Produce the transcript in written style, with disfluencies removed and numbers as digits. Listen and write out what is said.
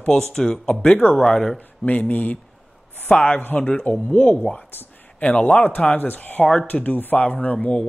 Opposed to a bigger rider may need 500 or more watts. And a lot of times it's hard to do 500 or more